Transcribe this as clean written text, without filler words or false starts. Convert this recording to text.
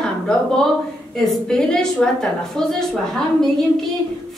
همراه با spell ش و تلفظش و هم می‌گیم که.